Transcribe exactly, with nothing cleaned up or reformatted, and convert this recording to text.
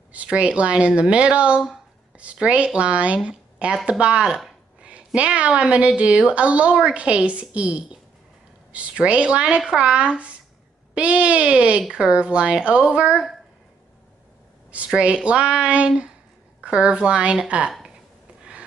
Straight line in the middle, straight line at the bottom. Now I'm going to do a lowercase e. Straight line across, big curved line over, straight line, curved line up.